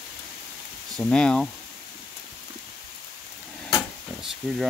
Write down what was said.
So now, got a screwdriver.